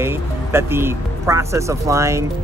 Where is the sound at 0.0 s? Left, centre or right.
Centre.